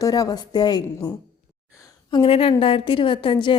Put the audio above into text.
വല്ലാത്തൊരവസ്ഥയായിരുന്നു. അങ്ങനെ 2025.